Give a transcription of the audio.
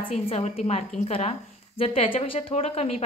इंचावरती marking करा. जर त्याच्यापेक्षा थोडं कमी.